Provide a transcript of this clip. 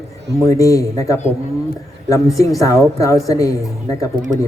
มือนี้นะครับผมลำซิ่งสาวพราวเสน่ห์นะครับผมมือนี้